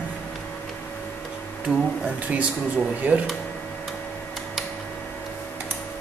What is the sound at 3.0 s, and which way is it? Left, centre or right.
Speech, right.